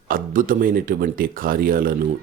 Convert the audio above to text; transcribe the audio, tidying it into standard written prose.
అద్భుతమైనటువంటి కార్యాలను.